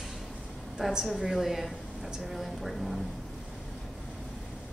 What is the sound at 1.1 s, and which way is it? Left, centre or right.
A woman's voice, centre.